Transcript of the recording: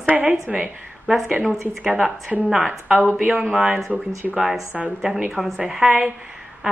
Say hey to me. Let's get naughty together tonight. I will be online talking to you guys, so definitely come and say hey.